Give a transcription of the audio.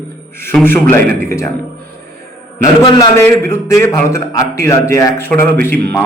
শুভ শুভ লাইনের দিকে যান। নটবরলালের বিরুদ্ধে ভারতের 8টি রাজ্যে 100টারও বেশি।